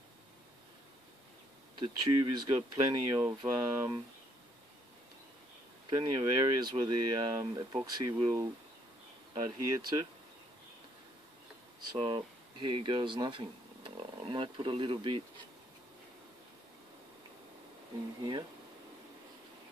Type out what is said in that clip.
The tube has got plenty of areas where the epoxy will adhere to. So here goes nothing. I might put a little bit in here.